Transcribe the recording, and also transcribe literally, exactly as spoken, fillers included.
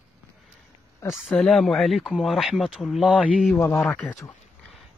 السلام عليكم ورحمة الله وبركاته.